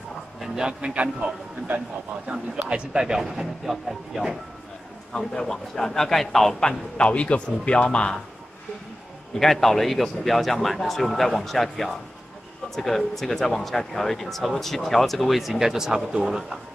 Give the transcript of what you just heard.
人家看杆头，看杆头好不好？这样子就还是代表我们还是钓太飘。那我们再往下，那刚才倒一个浮标嘛，你刚才倒了一个浮标，这样满的，所以我们再往下调，这个再往下调一点，差不多去调到这个位置应该就差不多了啦。